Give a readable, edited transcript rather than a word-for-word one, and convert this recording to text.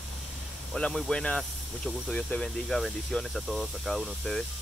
Hola, muy buenas, mucho gusto, Dios te bendiga, bendiciones a todos, a cada uno de ustedes.